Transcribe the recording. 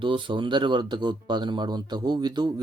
ಸೌಂದರ್ಯವರ್ಧಕ ಉತ್ಪಾದನೆ ಮಾಡುವಂತ ಹೂವಿದು.